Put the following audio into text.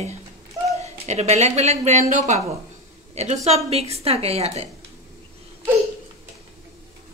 এইটো বেলেগ বেলেগ ব্ৰেণ্ডো পাব। এইটো চব মিক্স থাকে ইয়াতে।